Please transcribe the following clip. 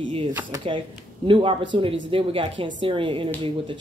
Is, okay? New opportunities. Then we got Cancerian energy with the